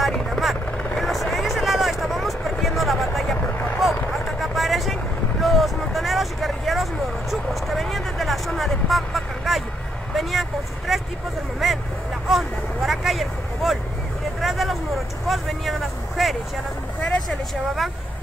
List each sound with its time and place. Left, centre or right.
0.0 s vehicle: centre
0.9 s helicopter: centre
2.6 s a sound: centre
3.8 s vehicle: centre
10.9 s vehicle: centre
17.0 s vehicle: left